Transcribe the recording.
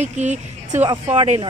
To a foreigner.